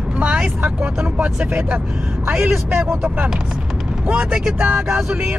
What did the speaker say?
Mas a conta não pode ser feita. Aí eles perguntam pra nós, quanto é que tá a gasolina?